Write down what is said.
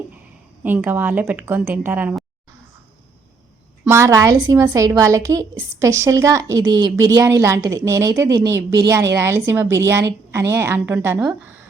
ఇంకా వాళ్ళే పెట్టుకొని తింటారనమాట. మా రాయలసీమ సైడ్ వాళ్ళకి స్పెషల్గా ఇది బిర్యానీ లాంటిది. నేనైతే దీన్ని బిర్యానీ, రాయలసీమ బిర్యానీ అని అంటుంటాను.